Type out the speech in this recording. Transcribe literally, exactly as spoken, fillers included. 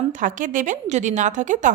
থাকে দেবেন, যদি না থাকে।